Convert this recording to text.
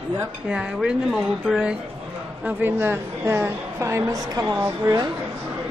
Yep. Yeah, we're in the Mulberry, having the famous carvery.